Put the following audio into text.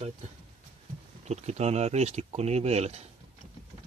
Että tutkitaan nämä ristikkonivelet.